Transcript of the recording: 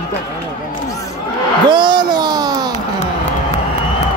Goal!